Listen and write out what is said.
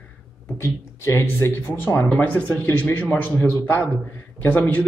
O que quer dizer que funciona. O mais interessante é que eles mesmos mostram no resultado que essa medida